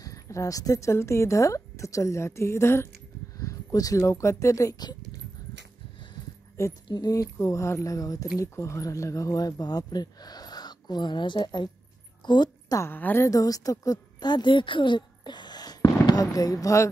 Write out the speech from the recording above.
रास्ते चलती इधर तो चल जाती इधर, कुछ लौकते नहीं। इतनी कोहरा लगा हुआ, इतनी कोहरा लगा हुआ है, बाप रे। कोहरा से कुत्ता, अरे दोस्तों कुत्ता देखो रे, भाग गई भाग।